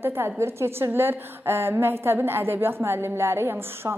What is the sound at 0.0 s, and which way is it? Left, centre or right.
A woman's voice, right.